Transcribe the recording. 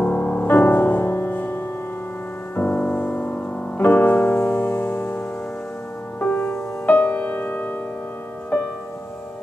(no speech)